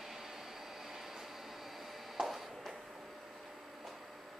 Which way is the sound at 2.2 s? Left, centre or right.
Centre.